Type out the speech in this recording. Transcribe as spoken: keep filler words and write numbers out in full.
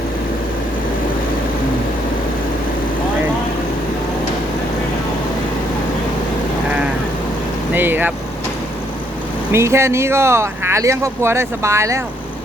อืม เอ้ย อ่า นี่ครับ มีแค่นี้ก็หาเลี้ยงครอบครัวได้สบายแล้ว